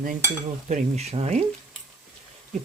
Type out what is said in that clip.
Гарненько його перемішаємо. І